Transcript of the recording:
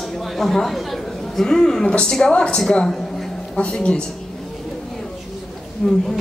Ага. Почти галактика. Офигеть.